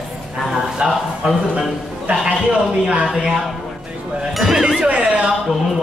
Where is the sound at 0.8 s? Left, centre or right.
Right.